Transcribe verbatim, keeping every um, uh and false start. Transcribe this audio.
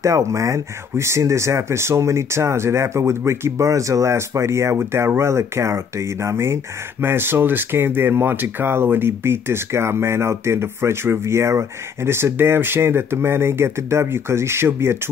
Out, man. We've seen this happen so many times. It happened with Ricky Burns the last fight he had with that Relic character, you know what I mean? Man, Solis came there in Monte Carlo and he beat this guy, man, out there in the French Riviera. And it's a damn shame that the man ain't get the W, because he should be a two.